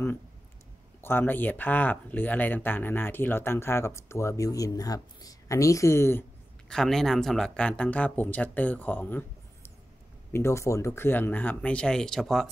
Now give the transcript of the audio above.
ความละเอียดภาพหรืออะไรต่างๆ นานาที่เราตั้งค่ากับตัว built-in นะครับ อันนี้คือคำแนะนำสำหรับการตั้งค่าปุ่มชัตเตอร์ของ Windows Phone ทุกเครื่องนะครับ ไม่ใช่เฉพาะ